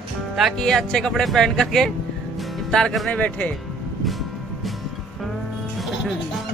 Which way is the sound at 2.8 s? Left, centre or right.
Centre.